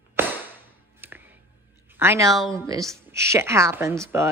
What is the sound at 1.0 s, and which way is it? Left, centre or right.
Music, centre.